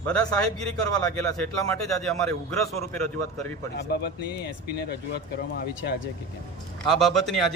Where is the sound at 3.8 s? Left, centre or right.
Left.